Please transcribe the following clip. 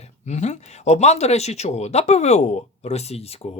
Угу. Обман, до речі, чого? Да ПВО російського.